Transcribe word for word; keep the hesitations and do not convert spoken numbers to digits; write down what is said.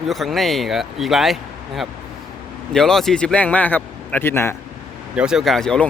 อยู่ข้างในก็อีกหลายนะครับ เดี๋ยวรอ สี่สิบ แรงมากครับ อาทิตย์หน้า เดี๋ยวเซลกาสิเอาลง